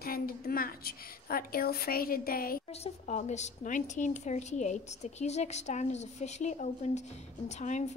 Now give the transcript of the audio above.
Attended the match that ill-fated day. 1st of August 1938, the Cusack Stand is officially opened in time.